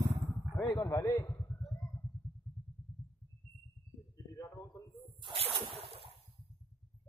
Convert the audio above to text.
Hei, kon balik. Giliran wong telu.